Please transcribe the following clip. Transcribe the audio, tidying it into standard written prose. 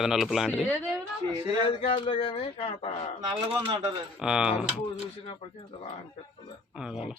నలుపు లాంటిది. చేదు కాదులే కానీ కాస్త నల్లగా ఉంది అంటారు. నలుపు చూసినప్పటికీ అలా అనిపిస్తుంది. అదే.